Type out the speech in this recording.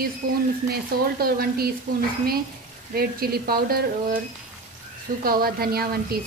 Spoon उसमें salt और 1 teaspoon उसमें red chilli powder और सूखा हुआ धनिया 1 टीस्पून।